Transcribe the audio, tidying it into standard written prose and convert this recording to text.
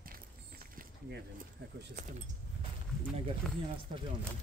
Nie wiem, jakoś jestem negatywnie nastawiony.